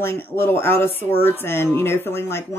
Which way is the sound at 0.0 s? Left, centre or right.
Left.